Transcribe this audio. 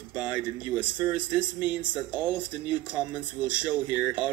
By the newest first. This means that all of the new comments will show here.